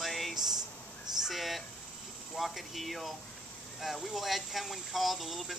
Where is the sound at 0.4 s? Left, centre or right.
Centre.